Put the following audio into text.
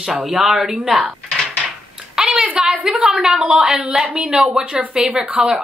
Show. Y'all already know. Anyways, guys, leave a comment down below and let me know what your favorite color